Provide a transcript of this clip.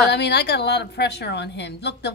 I mean, I got a lot of pressure on him. Look, the